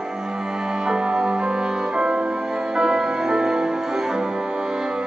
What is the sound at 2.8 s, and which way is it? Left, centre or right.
Music, centre.